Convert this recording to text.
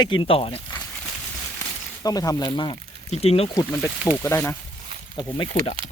กินต่อเนี่ย ต้องไปทำอะไรมาก จริงๆต้องขุดมันไปปลูกก็ได้นะ แต่ผมไม่ขุดอ่ะ